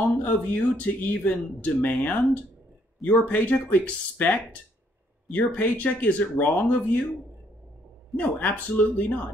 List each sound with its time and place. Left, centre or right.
0.2 s speech: left
8.2 s speech: left